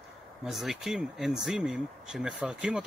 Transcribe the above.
מזריקים אנזימים שמפרקים.